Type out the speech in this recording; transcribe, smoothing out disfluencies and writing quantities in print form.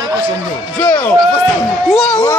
זהו! וואו!